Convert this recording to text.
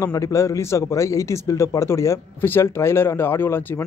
நடிப்பில் ரிலீஸ் ஆக போகிற 80s build up படத்துடைய official trailer and audio launch event.